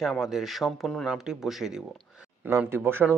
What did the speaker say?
আমাদের সম্পূর্ণ নামটি বসিয়ে দিব। নামটি বসানো।